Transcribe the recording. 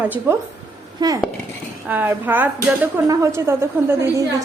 ভাজবো। হ্যাঁ, আর ভাত যতক্ষণ না হচ্ছে ততক্ষণ তো দিদির।